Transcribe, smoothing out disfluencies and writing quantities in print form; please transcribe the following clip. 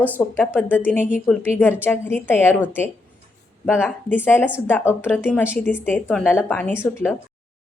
सोप्या पद्धतीने ही कुल्फी घरच्या घरी तयार होते. बघा, दिसायला सुद्धा अप्रतिम अशी दिसते, तोंडाला पाणी सुटलं.